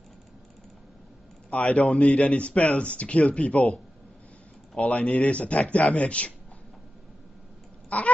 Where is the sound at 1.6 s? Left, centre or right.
Centre.